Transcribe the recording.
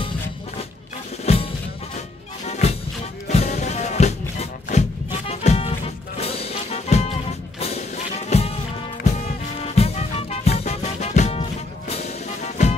(no speech)